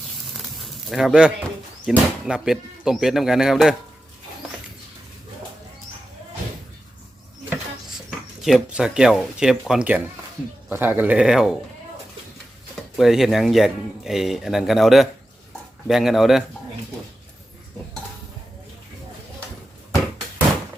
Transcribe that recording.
นะครับเด้อกินลาบเป็ดต้มเป็ดน้ำกันนะครับเด้อ เชฟสะแก้วเชฟคอนแก่น ปะทะกันแล้ว เพื่อเห็นหยังแยกไอ้อันนั้นกันเอาเด้อ แบ่งกันเอาเด้อ ยังปวด